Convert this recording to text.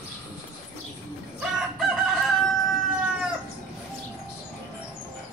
(no speech)